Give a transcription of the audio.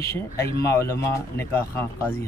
है। अइम्मा उलमा निकाह खां काजी।